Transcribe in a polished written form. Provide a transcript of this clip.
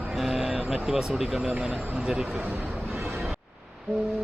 മറ്റ് ബസ് പിടിക്കേണ്ടി വന്നാണ് മഞ്ചേരിക്ക്.